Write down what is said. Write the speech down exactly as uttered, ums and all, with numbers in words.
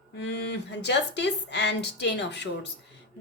Justice and Ten of Swords.